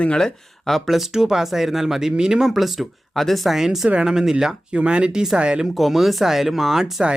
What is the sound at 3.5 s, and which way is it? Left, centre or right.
Speech, centre.